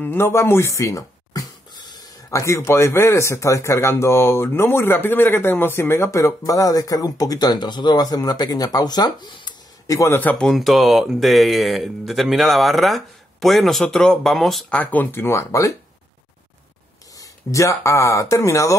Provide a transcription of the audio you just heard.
No va muy fino. Aquí podéis ver, se está descargando no muy rápido, mira que tenemos 100 megas, pero va a descargar un poquito lento. Nosotros vamos a hacer una pequeña pausa y cuando esté a punto de terminar la barra, pues nosotros vamos a continuar, ¿vale? Ya ha terminado.